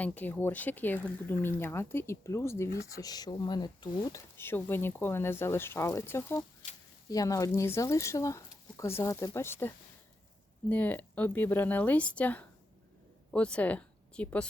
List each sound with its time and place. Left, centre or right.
0.0 s speech: centre